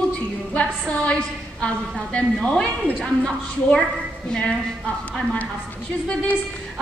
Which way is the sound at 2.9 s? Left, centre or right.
Centre.